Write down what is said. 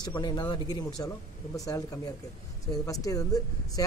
பண்ணி என்ன தான் டிகிரி முடித்தாலும் ரொம்ப சேலரி கம்மியாக இருக்குது. ஸோ இது ஃபஸ்ட்டு இது வந்து.